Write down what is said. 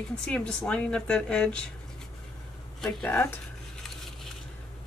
You can see I'm just lining up that edge like that.